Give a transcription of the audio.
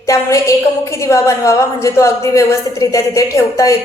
त्यामुळे एकमुखी दिवा बनवावा म्हणजे तो अगदी व्यवस्थितरित्या तिथे ठेवता येतो.